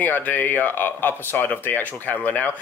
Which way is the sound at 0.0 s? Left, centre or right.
Left.